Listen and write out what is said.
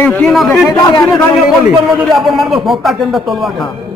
ଇ ଚାଷ ଜିନିଷ ଆଜ୍ଞା ବନ୍ଦ କରିନ ଯଦି ଆପଣମାନଙ୍କର ସଂସ୍ଥା କେନ୍ତା ଚଲବା?